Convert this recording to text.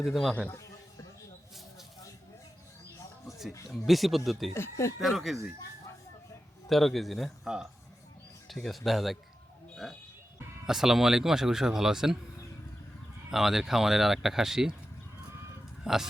পদ্ধতিতে মাপেন? বুঝছি। বিসি পদ্ধতি। 13 কেজি। 13 কেজি না? হ্যাঁ। ঠিক আছে, দেখা যাক। আসসালামু আলাইকুম, আশা করি সবাই ভালো আছেন। আমাদের খামারের আর একটা খাসি। আজ।